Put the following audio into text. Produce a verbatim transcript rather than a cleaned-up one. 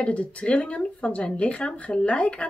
Werden de trillingen van zijn lichaam gelijk aan.